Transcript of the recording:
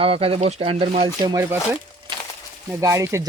આ વખતે બહુ સ્ટાન્ડર્ડ માલ છે અમારી પાસે ને ગાડી છે.